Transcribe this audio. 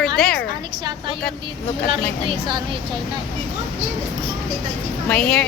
There. Annex yata yun dito. Mula Look at my rito eh, sa ano eh, China. My hair.